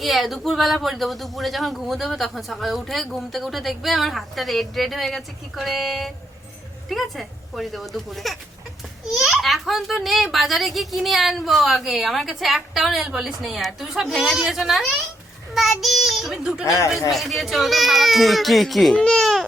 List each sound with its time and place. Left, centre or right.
0.0 s a child's voice: centre
16.6 s speech: left
17.1 s speech: centre